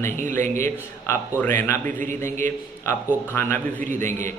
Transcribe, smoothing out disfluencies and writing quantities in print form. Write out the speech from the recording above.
नहीं लेंगे, आपको रहना भी फ्री देंगे, आपको खाना भी फ्री देंगे।